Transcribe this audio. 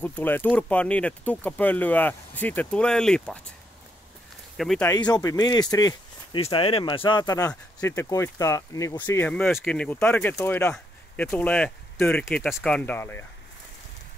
Kun tulee turpaan niin, että tukka pöllyää, sitten tulee lipat. Ja mitä isompi ministeri, niin sitä enemmän saatana sitten koittaa niin kuin siihen myöskin niin kuin targetoida ja tulee törkeitä skandaaleja.